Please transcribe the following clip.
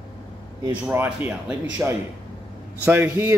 is right here. Let me show you. So